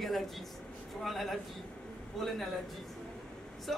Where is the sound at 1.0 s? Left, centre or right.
Centre.